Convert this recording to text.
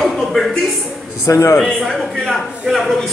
Nos bendice. Sí, Señor. Sabemos que la provisión.